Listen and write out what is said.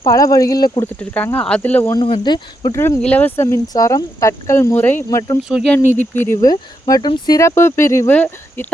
பல வழிகளில் கொடுத்துட்டு இருக்காங்க. அதில் ஒன்று வந்து முற்றிலும் இலவச மின்சாரம், தட்கல் முறை மற்றும் சுயநிதி பிரிவு மற்றும் சிறப்பு பிரிவு.